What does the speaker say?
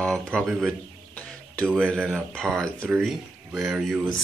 Probably would do it in a part 3 where you would